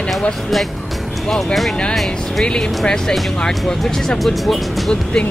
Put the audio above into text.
And I was like, wow, very nice. Really impressed sa inyong artwork, which is a good thing.